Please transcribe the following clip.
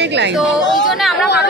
তো ওই জন্য আমরা ভাবলাম।